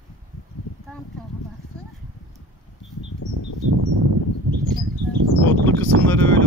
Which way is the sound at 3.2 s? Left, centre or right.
Left.